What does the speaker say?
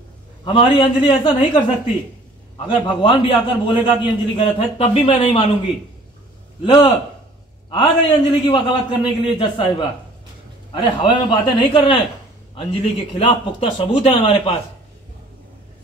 हमारी अंजलि ऐसा नहीं कर सकती। अगर भगवान भी आकर बोलेगा कि अंजलि गलत है तब भी मैं नहीं मानूंगी। लो आ गई अंजलि की वकालत करने के लिए जज साहिबा। अरे हवा में बातें नहीं कर रहे हैं, अंजलि के खिलाफ पुख्ता सबूत है हमारे पास।